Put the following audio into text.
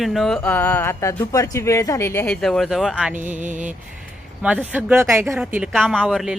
आता दुपारची वेळ झालेली आहे जवळजवळ आणि माझं सगळं काही घरातील काम आवरलेलं.